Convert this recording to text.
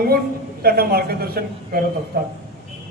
सांगून त्यांना मार्गदर्शन करत असतात.